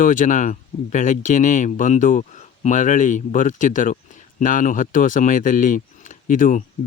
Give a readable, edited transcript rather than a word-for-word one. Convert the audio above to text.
ಜನ ಬೆಳಗ್ಗೆನೇ ಬಂದು ಮರಳಿ ಬರುತ್ತಿದ್ದರು. ನಾನು ಹತ್ತುವ ಸಮಯದಲ್ಲಿ ಇದು.